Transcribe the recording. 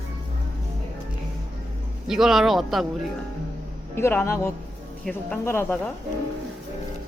이걸 하러 왔다고 우리가. 이걸 안 하고 계속 딴 걸 하다가.